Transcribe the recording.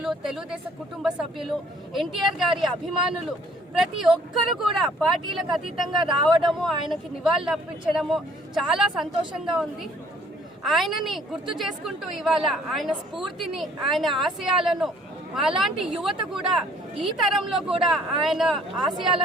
తెలుగుదేశం కుటుంబ సభ్యులు, ఎన్టీఆర్ గారి అభిమానులు ప్రతి ఒక్కరు కూడా పార్టీలకు అతీతంగా రావడము, ఆయనకి నివాళులు అర్పించడము చాలా సంతోషంగా ఉంది. ఆయనని గుర్తు చేసుకుంటూ ఇవాళ ఆయన స్ఫూర్తిని, ఆయన ఆశయాలను అలాంటి యువత కూడా ఈ తరంలో కూడా ఆయన ఆశయాలను.